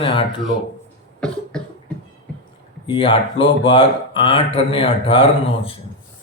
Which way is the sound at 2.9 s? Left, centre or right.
Centre.